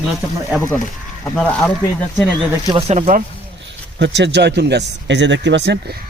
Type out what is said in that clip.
হচ্ছে আপনার অ্যাভোকাডো। আপনারা আরও পেয়ে যাচ্ছেন, এই যে দেখতে পাচ্ছেন আপনার হচ্ছে জয়তুন গাছ, এই যে দেখতে পাচ্ছেন।